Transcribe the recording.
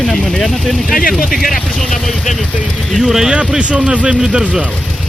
На мене, я на тебе не кричу. А якого ти хера прийшов на мою землю? Юра, я прийшов на землю держави.